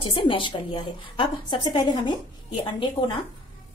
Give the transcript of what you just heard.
अच्छे से मैश कर लिया है। अब सबसे पहले हमें ये अंडे को ना